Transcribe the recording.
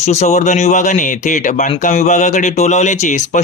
पशुसंवर्धन विभागाने थेट बांधकाम विभागाकडे टोलावल्याचे स्पष्ट.